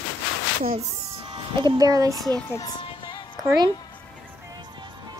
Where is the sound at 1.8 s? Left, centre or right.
Right.